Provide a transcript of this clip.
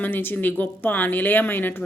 సంబంధించింది గొప్ప నిలయమైనటువంటి.